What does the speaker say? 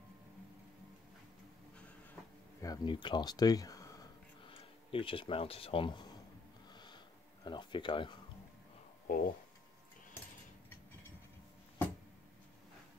You have new Class D, you just mount it on and off you go. Or